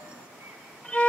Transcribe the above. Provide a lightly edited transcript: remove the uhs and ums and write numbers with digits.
(no speech)